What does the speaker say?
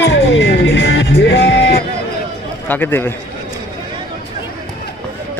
কাকে দেবে?